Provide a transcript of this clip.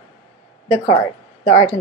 The card, the art and